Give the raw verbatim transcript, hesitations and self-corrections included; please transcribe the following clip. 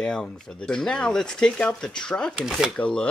Down for the So now let's take out the truck and take a look.